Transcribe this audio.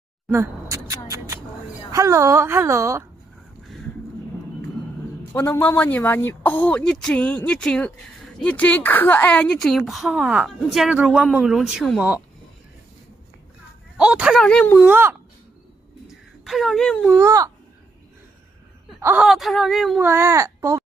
那，Hello，Hello，我能摸摸你吗？你哦，你真可爱，你真胖啊！你简直都是我梦中情猫。哦，他让人摸，他让人摸，哦，他让人摸哎，宝。